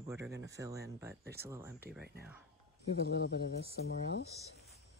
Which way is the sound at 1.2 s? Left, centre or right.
Right.